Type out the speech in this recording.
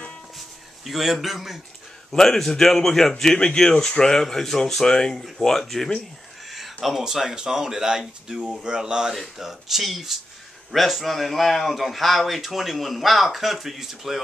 You gonna introduce me? Ladies and gentlemen, we have Jimmy Gilstrap. He's gonna sing what, Jimmy? I'm gonna sing a song that I used to do over a lot at Chief's Restaurant and Lounge on Highway 20 when Wild Country used to play.